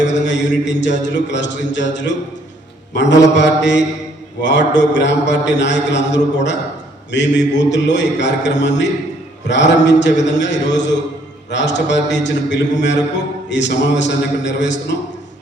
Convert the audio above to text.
అదేవిధంగా యూనిట్ ఇన్ఛార్జీలు, క్లస్టర్ ఇన్ఛార్జీలు, మండల పార్టీ, వార్డు, గ్రామ పార్టీ నాయకులందరూ కూడా మీ మీ బూతుల్లో ఈ కార్యక్రమాన్ని ప్రారంభించే విధంగా ఈరోజు రాష్ట్ర పార్టీ ఇచ్చిన పిలుపు మేరకు ఈ సమావేశాన్ని ఇక్కడ నిర్వహిస్తున్నాం.